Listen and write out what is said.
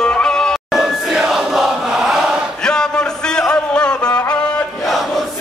مرسي الله معاك، يا مرسي الله معاك، يا مرسي.